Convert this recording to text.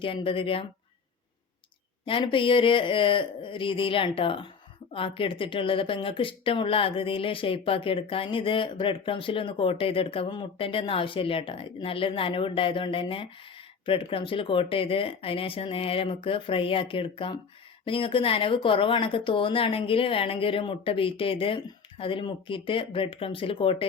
150 gram. ഞാനിപ്പോൾ ഈ ഒരു രീതിയിലാണ് കേട്ടോ ആക്കിയെടുത്തിട്ടുള്ളത്. അപ്പോൾ നിങ്ങൾക്ക് ഇഷ്ടമുള്ള ആകൃതിയിൽ ഷേപ്പാക്കി എടുക്കാം. ഇനി ഇത് ബ്രെഡ് ക്രംസിലൊന്ന് കോട്ട് ചെയ്തെടുക്കാം. അപ്പം മുട്ടന്റെ ഒന്നും ആവശ്യമില്ല കേട്ടോ. നല്ലൊരു നനവുണ്ടായതുകൊണ്ട് തന്നെ ബ്രെഡ് ക്രംസിൽ കോട്ട് ചെയ്ത് അതിനുശേഷം നേരെ നമുക്ക് ഫ്രൈ ആക്കി എടുക്കാം. അപ്പോൾ നിങ്ങൾക്ക് നനവ് കുറവാണൊക്കെ തോന്നുകയാണെങ്കിൽ വേണമെങ്കിൽ ഒരു മുട്ട ബീറ്റ് ചെയ്ത് അതിൽ മുക്കിയിട്ട് ബ്രെഡ് ക്രംസിൽ കോട്ട്.